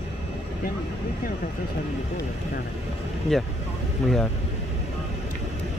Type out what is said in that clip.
We came across this one before, though, kinda. Yeah, we have.